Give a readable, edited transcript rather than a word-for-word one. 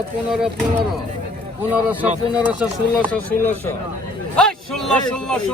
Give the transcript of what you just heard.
15 15 1500 1500 1600 1600 16 16।